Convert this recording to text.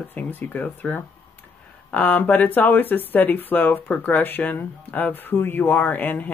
The things you go through. But it's always a steady flow of progression of who you are in